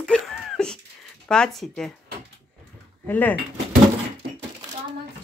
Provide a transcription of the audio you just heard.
Բացի դե։ Հələ։